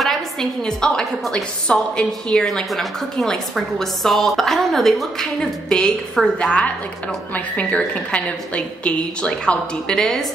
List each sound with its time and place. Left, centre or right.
0.0 s a woman's voice: centre